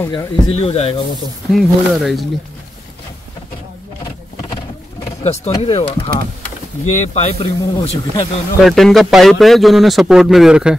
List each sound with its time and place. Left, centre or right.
0.0 s speech: centre
0.5 s a man's voice: left
1.5 s speech: centre
5.2 s a man's voice: left
8.6 s speech: centre